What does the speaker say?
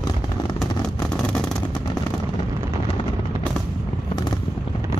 (no speech)